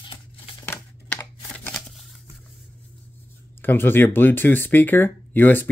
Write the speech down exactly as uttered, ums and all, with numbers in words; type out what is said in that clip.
Comes with your Bluetooth speaker, U S B.